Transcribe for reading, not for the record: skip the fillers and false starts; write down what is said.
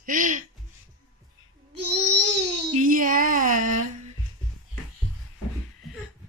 D. Yeah.